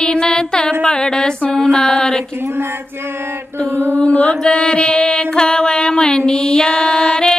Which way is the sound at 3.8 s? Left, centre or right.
Right.